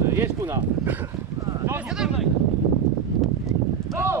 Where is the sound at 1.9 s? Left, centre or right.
Centre.